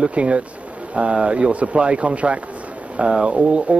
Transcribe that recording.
Looking at your supply contracts, all